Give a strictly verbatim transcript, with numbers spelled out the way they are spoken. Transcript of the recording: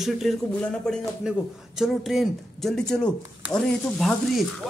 दूसरी ट्रेन को बुलाना पड़ेगा अपने को। चलो ट्रेन जल्दी चलो। अरे ये तो भाग रही है।